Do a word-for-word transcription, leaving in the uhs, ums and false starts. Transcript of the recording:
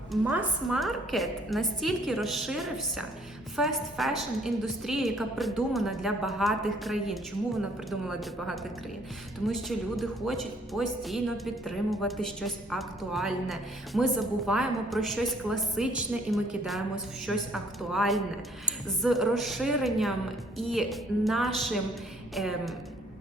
Мас-маркет настільки розширився, fast fashion індустрія, яка придумана для багатих країн. Чому вона придумана для багатих країн? Тому що люди хочуть постійно підтримувати щось актуальне. Ми забуваємо про щось класичне, і ми кидаємось в щось актуальне. З розширенням і нашим. Ем,